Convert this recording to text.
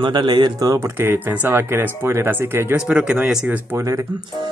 No la leí del todo porque pensaba que era spoiler, así que yo espero que no haya sido spoiler.